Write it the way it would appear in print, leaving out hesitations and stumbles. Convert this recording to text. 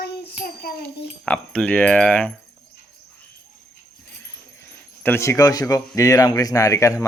शेतामध्ये. आपल्या त्याला शिकव, शिकव. जय जय रामकृष्ण हरी.